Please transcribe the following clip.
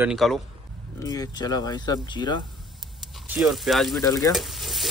निकालो। ये चला भाई सब जीरा और प्याज भी डल गया।